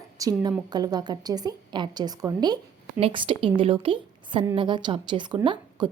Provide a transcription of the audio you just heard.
చిన్న ముక్కలుగా కట్ చేసి యాడ్ చేసుకోండి. నెక్స్ట్ ఇందులోకి సన్నగా చాప్ చేసుకున్న